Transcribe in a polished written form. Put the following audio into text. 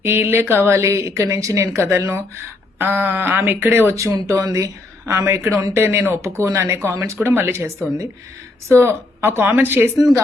ఈ ఇల్లే కావాలి, ఇక్కడి నుంచి నేను కదలను, ఆమె ఇక్కడే వచ్చి ఉంటుంది, ఆమె ఇక్కడ ఉంటే నేను ఒప్పుకోను అనే కామెంట్స్ కూడా మళ్ళీ చేస్తుంది. సో ఆ కామెంట్స్ చేసింది.